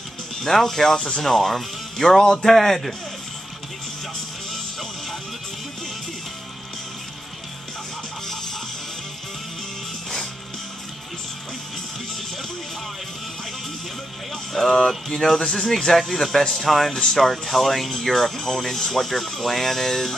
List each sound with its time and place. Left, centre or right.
0.4 s speech: centre
1.2 s speech: centre
14.3 s speech: centre